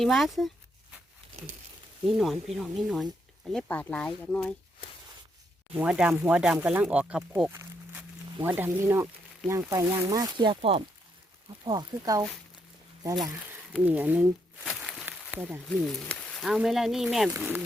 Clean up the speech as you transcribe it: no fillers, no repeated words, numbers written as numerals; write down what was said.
มาซะ มีหนอนพี่น้องมีหนอนอันนี้ปาดหลายจักหน่อย หัวดำหัวดำกำลังออกขับโคก หัวดำพี่น้องย่างไปย่างมาเคลียร์พร้อม เอาพ่อคือเก่า ได้ละอันนี้อันหนึง ได้ละนี่เอาไหมล่ะนี่แม่